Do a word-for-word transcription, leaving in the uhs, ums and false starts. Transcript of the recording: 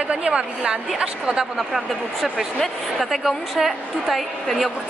Nie ma w Irlandii, a szkoda, bo naprawdę był przepyszny, dlatego muszę tutaj ten jogurt.